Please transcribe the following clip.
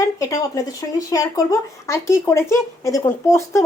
এটাও আপনাদের সঙ্গে শেয়ার করব। আর কি করেছি, এ দেখুন পোস্ত।